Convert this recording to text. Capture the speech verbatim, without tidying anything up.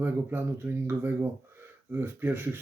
Planu treningowego w pierwszych.